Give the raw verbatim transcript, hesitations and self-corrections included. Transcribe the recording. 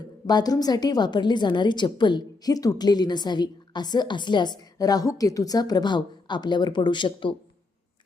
बाथरूमसाठी वापरली जाणारी चप्पल ही तुटलेली नसावी. असं असल्यास राहू केतूचा प्रभाव आपल्यावर पडू शकतो.